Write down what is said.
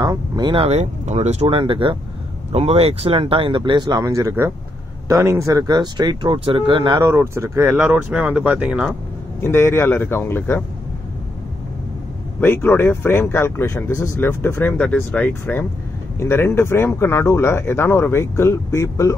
மெயினாகவே நம்மளோட ஸ்டூடெண்ட்டுக்கு ரொம்பவே எக்ஸலண்ட்டாக இந்த பிளேஸில் அமைஞ்சிருக்கு. டேர்னிங்ஸ் இருக்குது, ஸ்ட்ரெயிட் ரோட்ஸ் இருக்குது, நேரோ ரோட்ஸ் இருக்குது. எல்லா ரோட்ஸுமே வந்து பார்த்தீங்கன்னா இந்த ஏரியாவில் இருக்குது. அவங்களுக்கு வெஹிக்கிளோடைய frame calculation, this is left frame, that is right frame. இந்த ரெண்டு ஃப்ரேமுக்கு நடுவில் ஏதான ஒரு வெஹிக்கிள், பீப்புள்.